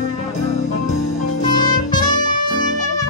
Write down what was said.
(no speech)